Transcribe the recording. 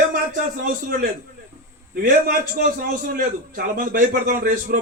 మార్చాల్సిన అవసరం లేదు, నువ్వేం మార్చుకోవాల్సిన అవసరం లేదు. చాలా మంది భయపడతా ఉంటారు, యేసు.